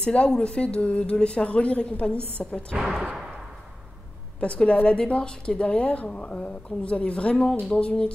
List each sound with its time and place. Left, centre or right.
0.0 s speech: left
2.8 s speech: centre
4.6 s speech: left